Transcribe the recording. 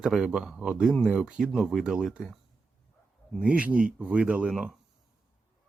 Треба, один необхідно видалити. Нижній видалено.